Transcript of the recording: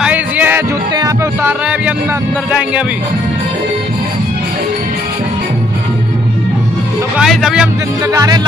Guys ये जूते यहाँ पे उतार रहे हैं, अभी हम अंदर जाएंगे अभी। तो गाइस अभी हम जा रहे हैं।